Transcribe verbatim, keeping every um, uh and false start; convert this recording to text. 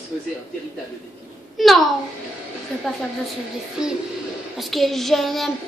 Faisait un véritable défi. Non, je vais pas faire de ce défi parce que je n'aime.